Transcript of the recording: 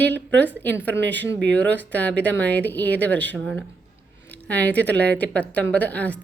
ഇന്ത്യയിൽ press information bureau സ്ഥാപിതമായത് ഏത് വർഷമാണ്? 1919.